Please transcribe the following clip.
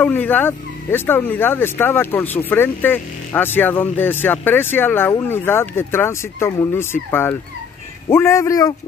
Esta unidad estaba con su frente hacia donde se aprecia la unidad de tránsito municipal. Un ebrio.